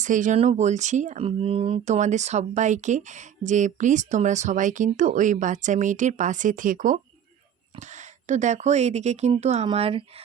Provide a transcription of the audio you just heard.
সেই জন্য বলছি তোমাদের সবাইকে যে প্লিজ তোমরা সবাই কিন্তু ওই বাচ্চা মেয়েটির পাশে থেকো। তো দেখো, এইদিকে কিন্তু আমার।